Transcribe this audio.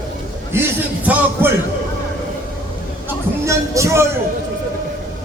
24억 불 금년 7월.